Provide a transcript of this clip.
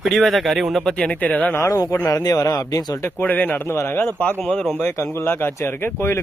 பிடிவாதக்காரி, உன்னை பத்தி எனக்கு தெரியாதா, நானும் உன் கூட நடந்தே வரேன் அப்படின்னு சொல்லிட்டு கூடவே நடந்து வராங்க. அதை பார்க்கும்போது ரொம்பவே கண்குள்ளா காட்சியா இருக்கு. கோயிலுக்கு.